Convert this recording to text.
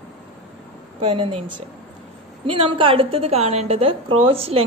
11 inch. ഇനി നമുക്ക് അടുത്തത് കാണേണ്ടത് ക്രോച്ച്.